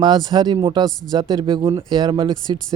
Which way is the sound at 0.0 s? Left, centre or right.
Centre.